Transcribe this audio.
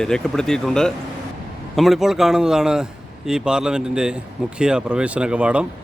രേഖപ്പെടുത്തിയിട്ടുണ്ട്. നമ്മളിപ്പോൾ കാണുന്നതാണ് ഈ പാർലമെൻറ്റിൻ്റെ മുഖ്യ പ്രവേശന കവാടം.